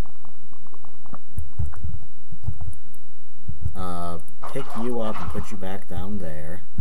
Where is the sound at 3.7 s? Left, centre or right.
Centre.